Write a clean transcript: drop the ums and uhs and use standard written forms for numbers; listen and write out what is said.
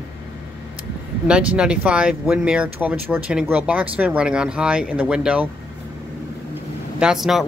1995 Windmere 12-inch rotating grill box fan running on high in the window. That's not